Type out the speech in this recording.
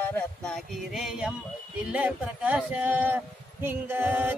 ರತ್ನಗಿರಿ ಎಂಬ ಜಿಲ್ಲೆ ಪ್ರಕಾಶ ಹಿಂಗ.